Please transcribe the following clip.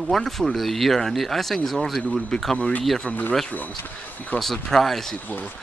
Wonderful year, and I think it's also it will become a year from the restaurants because the price it will.